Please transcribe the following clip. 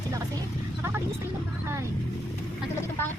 Sila kasi nakakalinis tayo ng bahay. Ang tulad itong pangit.